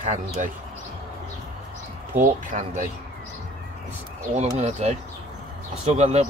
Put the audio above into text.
Candy. Pork candy. That's all I'm going to do. I've still got a little